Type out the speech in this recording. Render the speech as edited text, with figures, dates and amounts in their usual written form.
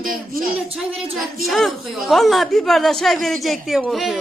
Millet çay verecek diye korkuyorlar. Vallahi bir bardak çay verecek diye korkuyor.